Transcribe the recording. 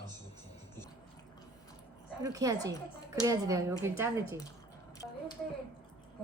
이렇게 해야지. 그래야지 내가 여길 자르지.